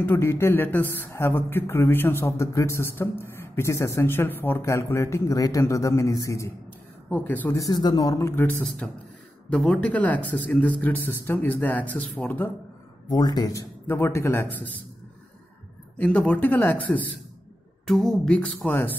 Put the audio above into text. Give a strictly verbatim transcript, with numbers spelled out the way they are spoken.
Into detail, let us have a quick revisions of the grid system, which is essential for calculating rate and rhythm in E C G. Okay, so this is the normal grid system. The vertical axis in this grid system is the axis for the voltage, the vertical axis. In the vertical axis, two big squares